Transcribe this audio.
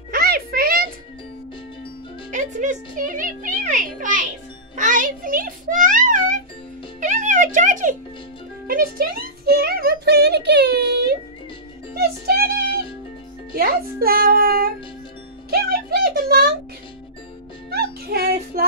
Hi, friend. It's Miss Jenny Feeling Place. Hi, it's me, Flower. And I'm here with Georgie. And Miss Jenny's here, and we're playing a game. Miss Jenny! Yes, Flower. Can we play the monk? Okay, Flower.